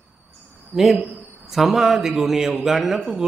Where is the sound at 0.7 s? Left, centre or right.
Centre.